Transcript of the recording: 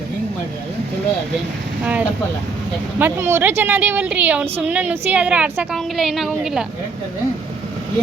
ಹಿಂಗೆ ಮಾಡ್ರಿ, ಅದನ್ನು ಚಲೋ, ಅದೇನು ತಪ್ಪಲ್ಲ. ಮತ್ತು ಮೂರ ಜನ ಅದೇವಲ್ರಿ, ಅವ್ನು ಸುಮ್ಮನೆ ನುಸಿ ಆದ್ರೆ ಆಡ್ಸಕ್ ಆಗಂಗಿಲ್ಲ, ಏನಾಗಂಗಿಲ್ಲ. ಹೇಳ್ತಾರೆ.